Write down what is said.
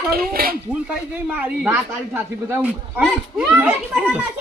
કરું પણ ભૂલ થઈ ગઈ મારી. ના, તારી સાથી બધા ઊંઘ.